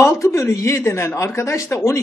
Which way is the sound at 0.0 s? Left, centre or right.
Left.